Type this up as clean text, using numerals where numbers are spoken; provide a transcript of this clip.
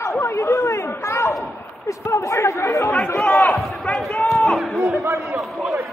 What are you doing? It's Father.